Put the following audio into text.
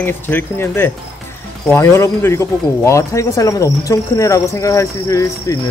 제일 큰 애인데, 와, 여러분들 이거 보고 와, 타이거 살라만더 엄청 큰 애라고 생각하실 수도 있는데.